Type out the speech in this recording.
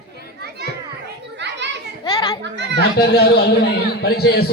Doctor గారు అల్లుని పరీక్ష చేస్తున్నారు.